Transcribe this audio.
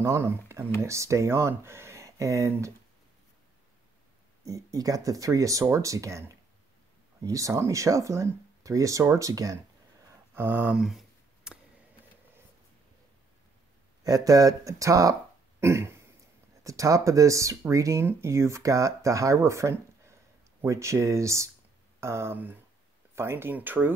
On. I'm going to stay on. And you got the Three of Swords again. You saw me shuffling. Three of Swords again. At the top of this reading, you've got the Hierophant, which is finding truth.